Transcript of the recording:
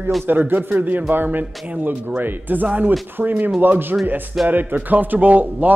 That are good for the environment and look great. Designed with premium luxury aesthetic, they're comfortable, long.